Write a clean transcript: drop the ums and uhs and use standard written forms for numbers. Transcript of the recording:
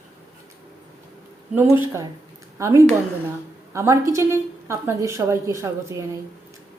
নমস্কার, আমি বন্দনা। আমার কিচেনে আপনাদের সবাইকে স্বাগত জানাই।